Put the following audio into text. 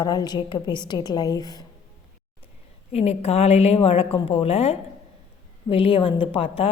All Jacob estate life. இன்னைக்கு காலையிலே வழக்கம் போல் வெளியே வந்து பார்த்தா.